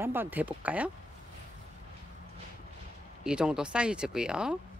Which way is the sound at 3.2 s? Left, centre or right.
Centre.